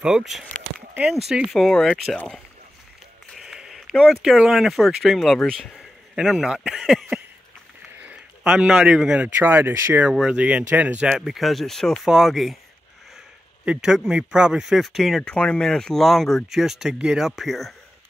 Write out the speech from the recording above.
Folks, NC4XL. North Carolina for extreme lovers, and I'm not. I'm not even going to try to share where the antenna's at because it's so foggy. It took me probably 15 or 20 minutes longer just to get up here.